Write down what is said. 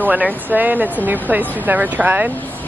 Winner today, and it's a new place we've never tried.